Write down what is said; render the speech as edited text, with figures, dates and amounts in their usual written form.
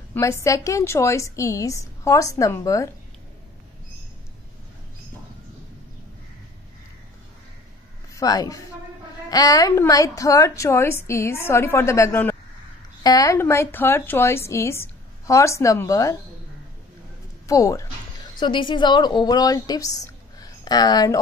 My second choice is horse number 5. And my third choice is, sorry for the background, and my third choice is horse number 4. So this is our overall tips, and